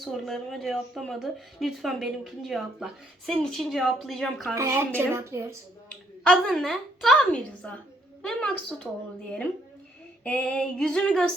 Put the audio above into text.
Sorularıma cevaplamadı. Lütfen benimkini cevapla. Senin için cevaplayacağım kardeşim Evet, benim. cevaplıyoruz. Adın ne? Taha Mirza ve Maksutoğlu diyelim. Yüzünü göster.